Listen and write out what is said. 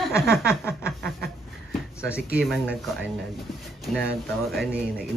So si Kim ang nagkuan, nagtawag ani, nag.